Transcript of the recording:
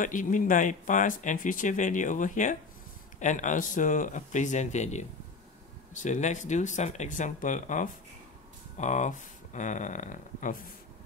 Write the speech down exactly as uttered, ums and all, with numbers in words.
What it mean by past and future value over here, and also a present value. So let's do some example of of uh, of.